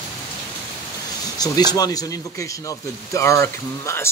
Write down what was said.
So this one is an invocation of the dark.